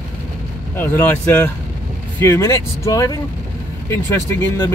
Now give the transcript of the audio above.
That was a nice few minutes driving. Interesting in the